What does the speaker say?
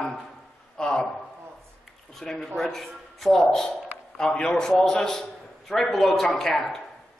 What's the name of the bridge? Falls. You know where Falls is? It's right below Tunkhannock.